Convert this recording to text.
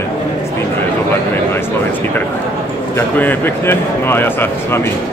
s tým, že zohľadňujeme aj slovenský trh. Ďakujeme pekne, no a ja sa s vami